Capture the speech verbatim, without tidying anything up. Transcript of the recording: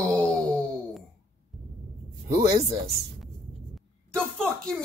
Oh. Who is this? The fuck you